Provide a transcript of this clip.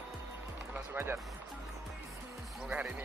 Langsung aja. Semoga hari ini.